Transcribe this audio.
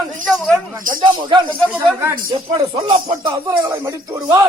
சிங்கமுகன், கஜமுகன் எப்படி சொல்லப்பட்ட அசுரர்களை மடித்து வருவார்.